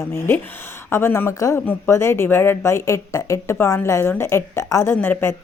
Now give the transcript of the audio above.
വേണ്ടി. അപ്പം നമുക്ക് 30 ഡിവൈഡഡ് ബൈ 8, 8 പാനലായതുകൊണ്ട് 8, അതന്നേരം.